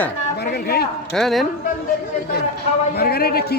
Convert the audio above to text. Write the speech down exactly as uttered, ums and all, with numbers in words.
Burger খাই। হ্যাঁ, নেন। বার্গার এটা কি?